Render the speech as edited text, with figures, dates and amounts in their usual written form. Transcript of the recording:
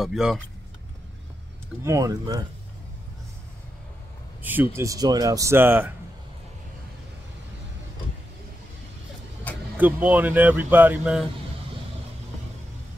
Up, y'all? Good morning, man. Shoot this joint outside. Good morning, everybody, man.